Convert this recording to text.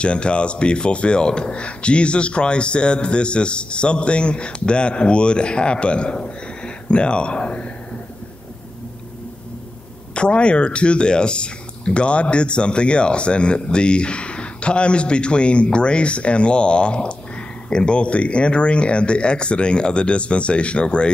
Gentiles be fulfilled. Jesus Christ said this is something that would happen. Now, prior to this, God did something else, and the times between grace and law in both the entering and the exiting of the dispensation of grace.